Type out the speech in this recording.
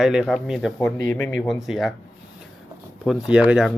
เลยครับ มีแต่ผลดีไม่มีผลเสีย ผลเสียก็อย่าง